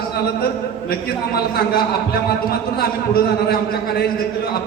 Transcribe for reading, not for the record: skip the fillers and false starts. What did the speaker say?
आलं तर नक्कीच आम्हाला सांगा. आपल्या माध्यमातून आम्ही पुढे जाणार आहे. आमच्या कार्याची दखल.